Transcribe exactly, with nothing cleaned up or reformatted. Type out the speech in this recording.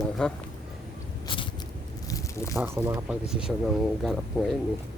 Lang ha. Hindi pa ako makapag-desisyon ng ganap ngayon eh.